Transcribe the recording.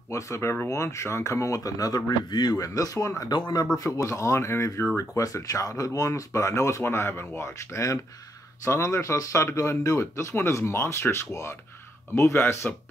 What's up, everyone? Sean coming with another review, and this one, I don't remember if it was on any of your requested childhood ones, but I know it's one I haven't watched, and saw it on there, so I decided to go ahead and do it. This one is Monster Squad, a movie I